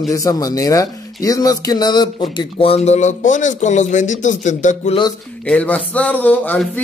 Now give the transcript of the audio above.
De esa manera, y es más que nada porque cuando lo pones con los benditos tentáculos, el bastardo al fin.